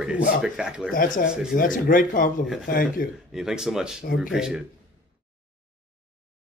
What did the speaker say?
Well, spectacular. That's a great compliment. Thank you. Yeah, thanks so much. We appreciate it.